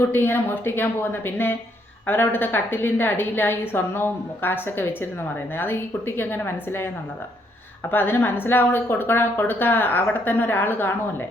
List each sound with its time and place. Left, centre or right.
0.1 s a woman's voice: left